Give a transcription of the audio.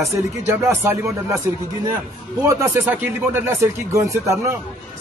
Se li ki dyab la, sa Limonad la, se li ki Ginen. Pou otan se sa ki Limonad la, se li ki Grann Sentàn nan.